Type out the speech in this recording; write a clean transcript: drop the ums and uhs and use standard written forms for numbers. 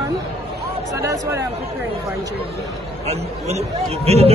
So that's what I'm preparing for in training. And when you've been in